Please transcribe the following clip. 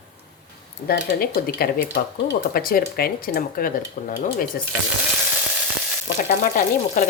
దాంట్లోనే కొద్ది కరివేపాకు, ఒక పచ్చిమిరపకాయని చిన్న ముక్కగా తరుక్కున్నాను, వేసేస్తాను. ఒక టమాటాని ముక్కలుగా.